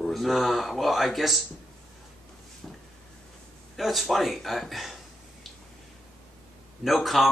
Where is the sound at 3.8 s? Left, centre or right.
Centre.